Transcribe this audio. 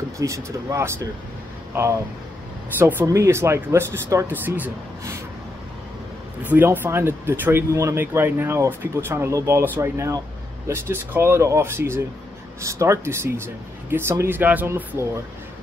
Completion to the roster. So for me, it's like, let's just start the season. If we don't find the trade we want to make right now, or if people are trying to lowball us right now, let's just call it an off season, start the season, get some of these guys on the floor.